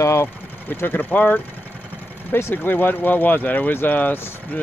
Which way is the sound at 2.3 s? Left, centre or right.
Left.